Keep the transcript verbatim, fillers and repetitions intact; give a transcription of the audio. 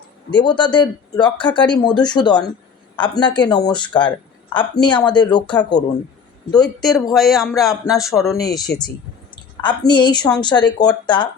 দেবতাদের রক্ষাকারী মধুসূদন, আপনাকে নমস্কার। আপনি আমাদের রক্ষা করুন। দৈত্যের ভয়ে আমরা আপনার শরণে এসেছি। আপনি এই সংসারে কর্তা।